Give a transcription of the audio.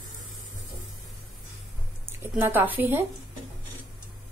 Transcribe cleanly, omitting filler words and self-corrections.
इतना काफी है।